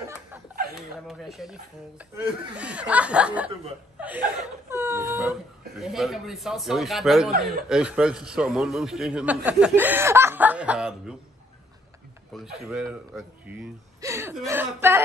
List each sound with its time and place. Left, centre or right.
0.0 s speech: centre
4.6 s a man's voice: centre
12.5 s a man's voice: centre